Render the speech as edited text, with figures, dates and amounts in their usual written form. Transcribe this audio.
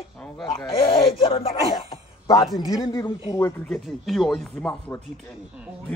Chero ndaka, but ndini ndiri mukuru wecricket iyo iZim Afro T10.